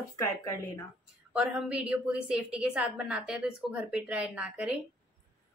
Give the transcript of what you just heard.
Subscribe कर लेना। और हम वीडियो पूरी सेफ्टी के साथ बनाते हैं, तो इसको घर पे ट्राई ना करें।